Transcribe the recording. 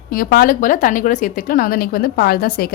நீங்கள் பாலுக்கு போல் தண்ணி கூட சேர்த்துக்கலாம். நான் வந்து இன்றைக்கி வந்து பால் தான் சேர்க்குறேன்.